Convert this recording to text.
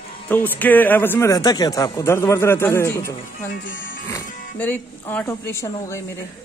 तो उसके एवज में रहता क्या था आपको? दर्द वर्द रहते थे कुछ? हाँ जी, मेरे 8 ऑपरेशन हो गए मेरे।